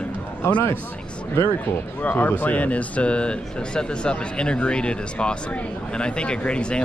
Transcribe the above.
Oh, nice. Things. Very cool. Our plan is to set this up as integrated as possible. And I think a great example.